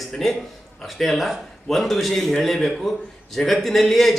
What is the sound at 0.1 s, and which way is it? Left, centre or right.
A man's voice, centre.